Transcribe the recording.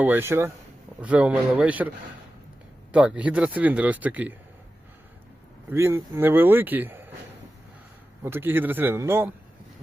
Вечора. Вже у мене вечір. Так, гідроциліндр ось такий. Він невеликий. Отакий гідроциліндр. Но.